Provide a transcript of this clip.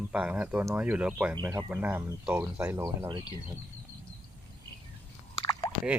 ปากนะฮะตัวน้อยอยู่แล้วปล่อยมันไปครับวันหน้ามันโตเป็นไซส์โลให้เราได้กินครับ โอเค